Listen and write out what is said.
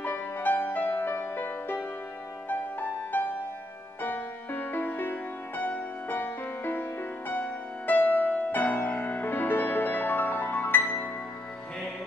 (no speech)